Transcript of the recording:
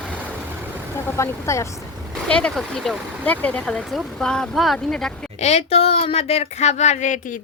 দেখো পানি কোথায় আসছে। এই দেখো কি ঢেউ, দেখতে দেখা যাচ্ছে। ও বাবা, দিনে ডাকতে। এই তো আমাদের খাবার রেডি।